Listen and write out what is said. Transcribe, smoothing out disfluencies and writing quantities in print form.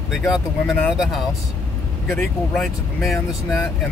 They got the women out of the house. You got equal rights of a man, this and that, and